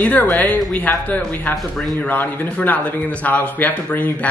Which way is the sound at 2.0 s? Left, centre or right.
Left.